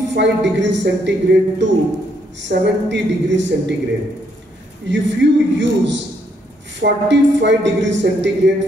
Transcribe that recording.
45 degrees centigrade to 70 degrees centigrade. If you use 45 degrees centigrade.